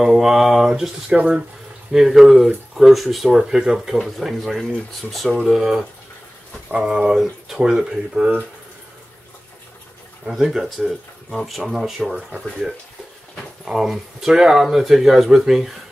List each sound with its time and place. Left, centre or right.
0.0 s speech: centre
1.1 s speech: right
1.9 s speech: centre
10.2 s speech: centre
11.2 s speech: centre
12.1 s speech: centre
13.7 s speech: centre